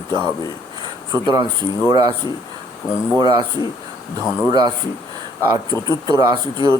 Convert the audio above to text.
হবে। সুতরাং সিংহ রাশি, কুম্ভ রাশি, ধনু রাশি আর চতুর্থ রাশিটি।